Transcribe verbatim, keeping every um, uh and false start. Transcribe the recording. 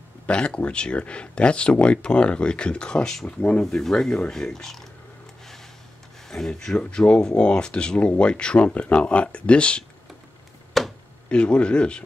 Backwards here. That's the white particle. It concussed with one of the regular Higgs, and it dro drove off this little white trumpet. Now, I, this is what it is.